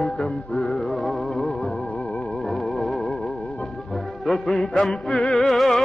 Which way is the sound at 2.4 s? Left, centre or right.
Centre.